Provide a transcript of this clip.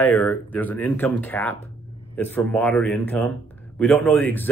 There's an income cap. It's for moderate income. We don't know the exact.